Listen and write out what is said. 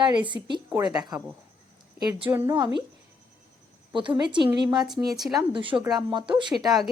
Recipe করে দেখাবো। এর জন্য আমি প্রথমে চিংড়ি মাছ নিয়েছিলাম 200 গ্রাম মতো, সেটা আগে।